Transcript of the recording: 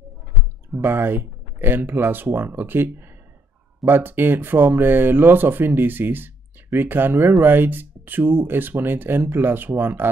by n plus 1. Okay, but from the laws of indices, we can rewrite 2 exponent n plus 1.